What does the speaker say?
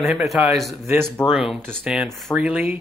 And hypnotize this broom to stand freely.